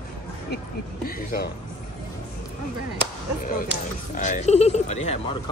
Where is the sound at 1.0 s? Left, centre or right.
Left.